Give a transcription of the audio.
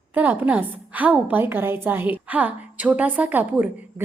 तर आपणास हा उपाय करायचा आहे. हा छोटासा कापूर.